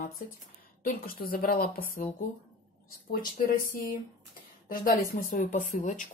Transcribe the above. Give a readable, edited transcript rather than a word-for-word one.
Только что забрала посылку с Почты России. Дождались мы свою посылочку.